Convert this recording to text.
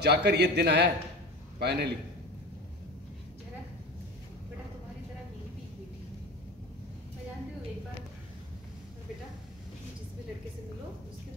जाकर ये दिन आया है फाइनली। झनक बेटा, तुम्हारी तरह मेरी भी एक बेटी है। मैं जानती हूँ एक बार, और बेटा तुम जिस भी लड़के से मिलो उसके।